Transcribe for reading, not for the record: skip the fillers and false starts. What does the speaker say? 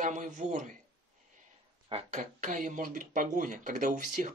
Самые воры. А какая может быть погоня, когда у всех